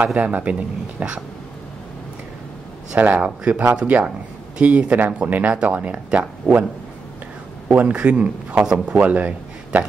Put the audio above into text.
าพที่ได้มาเป็นอย่างนี้นะครับ ใช่แล้วคือภาพทุกอย่างที่แสดงผลในหน้าจอเนี่ยจะอ้วน อ้วนขึ้นพอสมควรเลยจาก